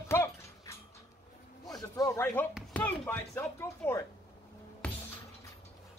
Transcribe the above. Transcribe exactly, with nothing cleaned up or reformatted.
Hook. You want to just throw a right hook? Boom, by itself, go for it.